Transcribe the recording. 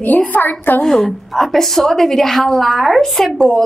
Infartando. A pessoa deveria ralar cebola.